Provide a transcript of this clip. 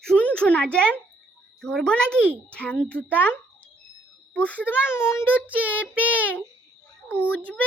শুনছো না যে? ধরবো নাকি ঠ্যাং জুতা? পরশু তোমার মুন্ডু চেপে বুঝবে।